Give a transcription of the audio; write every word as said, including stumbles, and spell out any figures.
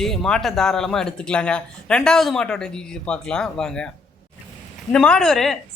மாட்டை தாராளமாக எடுத்துக்கலாங்க. ரெண்டாவது மாட்டோட டீட்டெயில் பார்க்கலாம் வாங்க. இந்த மாடு ஒரு.